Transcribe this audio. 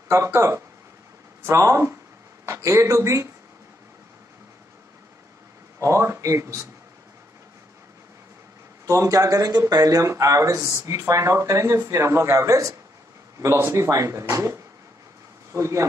कब कब? From A to be और ए टू सी। तो हम क्या करेंगे, पहले हम average speed find out करेंगे, फिर हम लोग average velocity find करेंगे। तो ये।